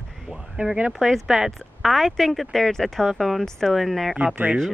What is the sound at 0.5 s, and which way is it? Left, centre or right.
Speech, right.